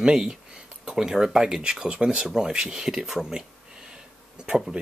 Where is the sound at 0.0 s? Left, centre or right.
Centre.